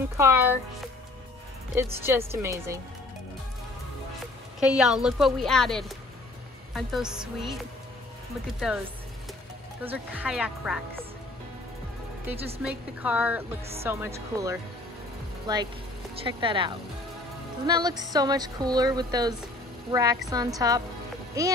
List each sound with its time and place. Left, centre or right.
0.2 s speech: centre
1.8 s speech: centre
4.6 s a woman's voice: centre
8.5 s a woman's voice: centre
9.8 s a woman's voice: centre
12.6 s a woman's voice: centre